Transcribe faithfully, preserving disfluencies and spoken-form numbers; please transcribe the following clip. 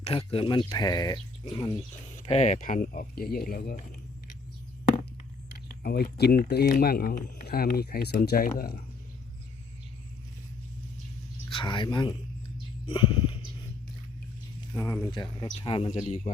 ถ้าเกิดมันแผ่มันแพร่พันธุ์ออกเยอะๆแล้วก็ เอาไว้กินตัวเองบ้างเอา ถ้ามีใครสนใจก็ ขายมั่ง ว่ามันจะรสชาติมันจะดีกว่า